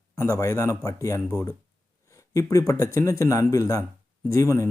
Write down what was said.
அந்த வயதான பாட்டி அன்போடு. இப்படிப்பட்ட சின்ன சின்ன அன்பில்தான் ஜீவன்.